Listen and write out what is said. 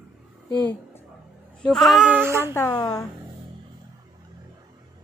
Nih. Lu pelan-pelan toh.